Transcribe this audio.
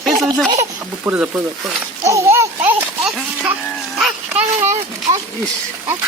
এই তো, এই তো, আব্বু পড়ে যা, পড়ে যা, পড়ে যা। ইস।